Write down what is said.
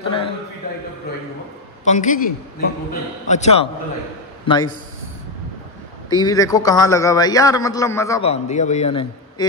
पंखे की? अच्छा नाइस। टीवी देखो कहाँ लगा हुआ है यार, मतलब मजा बांध दिया भैया ने।